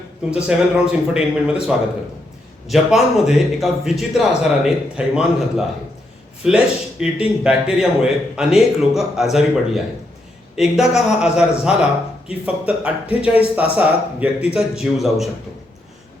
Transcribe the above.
तुमचं seven rounds इन्फोटेनमेंटमध्ये स्वागत करतो. जपानमध्ये एका विचित्र आजाराने थैमान घातलं आहे. फ्लेश इटिंग बॅक्टेरियामुळे अनेक लोक आजारी पडली आहेत. एकदा का हा आजार झाला की फक्त 48 तासात व्यक्तीचा जीव जाऊ शकतो.